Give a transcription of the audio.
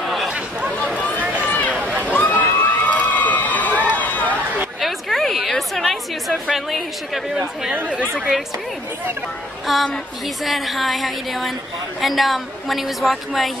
It was great. It was so nice. He was so friendly. He shook everyone's hand. It was a great experience. He said, hi, how you doing? And when he was walking by,